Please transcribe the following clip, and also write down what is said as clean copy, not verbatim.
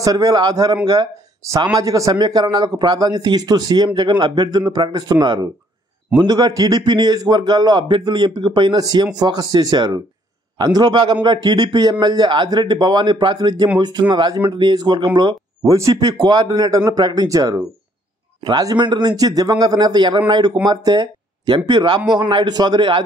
సర్వేల ఆధారంగా సామాజిక సమీకరణాలకు ప్రాధాన్యత ఇస్తూ సీఎం జగన్ అభ్యర్థులను ప్రకటిస్తున్నారు. ముందుగా టీడీపీ నియోజకవర్గాల్లో అభ్యర్థుల ఎంపికపైన సీఎం ఫోకస్ చేశారు. అందులో భాగంగా టీడీపీ ఎమ్మెల్యే ఆదిరెడ్డి భవానీ ప్రాతినిధ్యం వహిస్తున్న రాజమండ్రి నియోజకవర్గంలో వైసీపీ కోఆర్డినేటర్ను ప్రకటించారు. రాజమండ్రి నుంచి దివంగత నేత ఎర్రంనాయుడు కుమార్తె, ఎంపీ రామ్మోహన్ నాయుడు సోదరి.